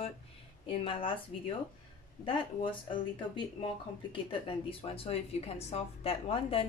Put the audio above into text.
In my last video, that was a little bit more complicated than this one. So if you can solve that one, then